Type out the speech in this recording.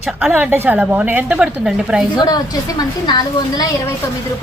చాలా అంటే చాలా బాగున్నాయి. ఎంత పడుతుందండి ప్రైస్? ఇది కూడా వచ్చేసి మనకి 429.